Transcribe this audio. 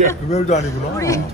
금요일도 아니구나.